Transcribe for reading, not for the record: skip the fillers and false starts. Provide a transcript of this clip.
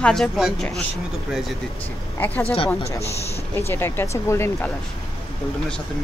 1050। সীমিত প্রাইজে দিচ্ছি। 1050। এই যেটা একটা আছে গোল্ডেন কালার, গোল্ডেনের সাথে।